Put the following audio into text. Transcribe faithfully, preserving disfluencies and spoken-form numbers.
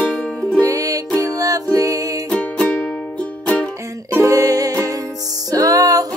You make me lovely, and it's so.